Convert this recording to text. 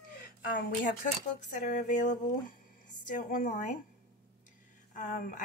We have cookbooks that are available still online. I